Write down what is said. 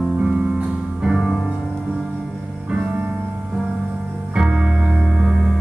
(no speech)